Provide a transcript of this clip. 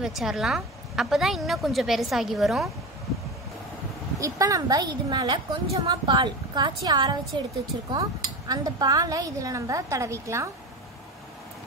வச்சிடலாம். அப்போ தான் இன்னும் கொஞ்சம் பெருசாகி வரும். இப்போ நம்ம இது மேலே கொஞ்சமாக பால் காய்ச்சி ஆற வச்சு எடுத்து வச்சுருக்கோம். அந்த பாலை இதில் நம்ம தடவிக்கலாம்.